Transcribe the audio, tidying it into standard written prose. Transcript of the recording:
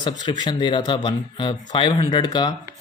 Subscription दे रहा था 500 का।